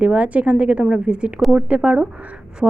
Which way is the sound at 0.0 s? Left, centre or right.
Right.